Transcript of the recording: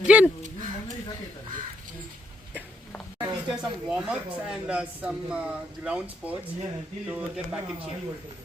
Jin. Teach us some warm-ups and some ground sports to get back in shape.